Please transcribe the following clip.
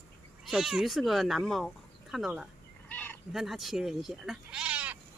小菊是个男猫，看到了，你看它亲人些，来。